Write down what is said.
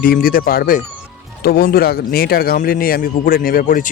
ডিম দিতে পারবে? তো বন্ধুরা, নেট আর গামলি নিয়ে আমি পুকুরে নেমে পড়েছি।